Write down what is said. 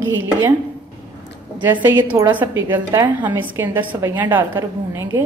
घी लिया, जैसे ये थोड़ा सा पिघलता है हम इसके अंदर सवैयां डालकर भूनेंगे।